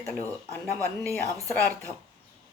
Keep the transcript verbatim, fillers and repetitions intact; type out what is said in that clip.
అన్నవన్నీ అవసరార్థం.